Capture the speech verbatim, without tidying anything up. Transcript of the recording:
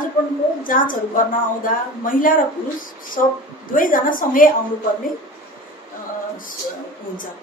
बाँझोपनको जाँचहरू गर्न आउँदा महिला र पुरुष सब दुवैजना सँगै आउनुपर्ने हुन्छ।